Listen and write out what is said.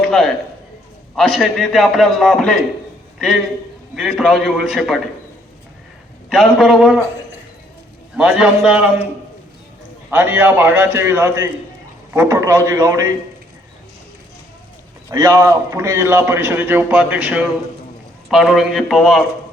आहे. असे नेते आपल्याला लाभले ते दिलीपरावजी वळसे पाटील. त्याचबरोबर माजी आमदार आणि या भागाचे विधाते पोपटरावजी गावडे, या पुणे जिल्हा परिषदेचे उपाध्यक्ष पांडुरंगजी पवार.